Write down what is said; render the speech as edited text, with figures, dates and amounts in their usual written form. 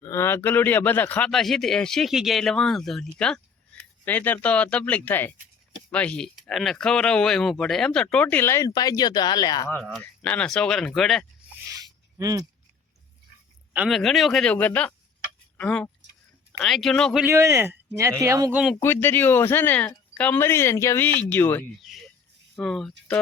આ ગલુડિયા બધા ખાતા શીખી ગયા એટલે વાંધો નહીં કા, નહીતર તો તકલીફ થાય પછી અને ખવડાવવું હોય હું પડે. એમ તો ટોટી લાવીને પાઈ ગયો તો હાલે. આ નાના છોકરાને ઘોડે. અમે ઘણી વખત એવું કરતા. હા, આંખ્યું ન ખુલી હોય ને ત્યાંથી અમુક અમુક કૂતરીઓ છે ને કામ મરી જાય ને ક્યાં વી ગયું હોય. તો.